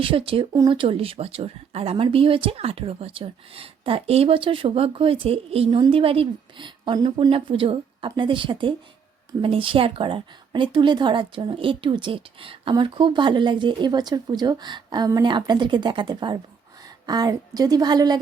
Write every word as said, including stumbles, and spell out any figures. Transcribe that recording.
হচ্ছে উনচল্লিশ বছর আর আমার বিয়ে হয়েছে আঠেরো বছর। তা এই বছর সৌভাগ্য হয়েছে এই নন্দীবাড়ির অন্নপূর্ণা পুজো আপনাদের সাথে মানে শেয়ার করার, মানে তুলে ধরার জন্য এ টু জেড। আমার খুব ভালো লাগছে এবছর পুজো মানে আপনাদেরকে দেখাতে পারবো। আর যদি ভালো লাগে।